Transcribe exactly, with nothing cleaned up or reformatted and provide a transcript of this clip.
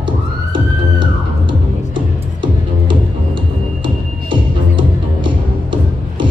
(no speech)